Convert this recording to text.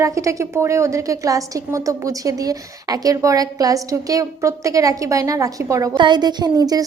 রাখি টাখি পরে ওদেরকে ক্লাস ঠিক মতো বুঝিয়ে দিয়ে একের পর এক ক্লাস ঢুকে প্রত্যেকের একই বায়না, রাখি পরাবো। তাই দেখে নিজের।